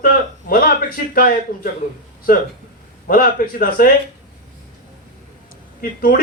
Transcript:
तर मला अपेक्षित काय आहे तुमच्याकडून सर? मला अपेक्षित असं आहे की तोडी.